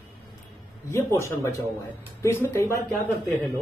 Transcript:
ये पोर्शन बचा हुआ है। तो इसमें कई बार क्या करते हैं लोग।